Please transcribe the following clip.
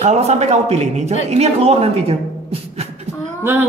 Kalau sampai kamu pilih ini, Jeng, ini yang keluar nanti, Jeng. Nggak.